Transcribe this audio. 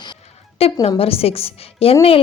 Tip number 6, எண்ணெயில்.